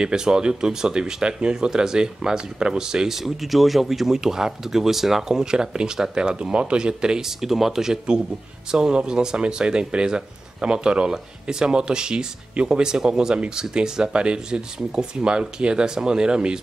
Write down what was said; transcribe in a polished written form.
E aí, pessoal do YouTube, sou David Tech e hoje vou trazer mais vídeo para vocês. O vídeo de hoje é um vídeo muito rápido que eu vou ensinar como tirar print da tela do Moto G3 e do Moto G Turbo. São os novos lançamentos aí da empresa da Motorola. Esse é o Moto X e eu conversei com alguns amigos que têm esses aparelhos e eles me confirmaram que é dessa maneira mesmo.